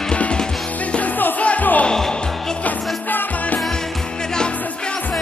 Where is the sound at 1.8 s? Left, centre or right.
Centre.